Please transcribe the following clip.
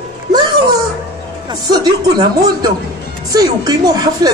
ما هو؟ صديقنا موندو سيقيم حفل.